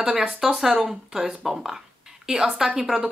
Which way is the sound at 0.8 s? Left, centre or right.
Centre.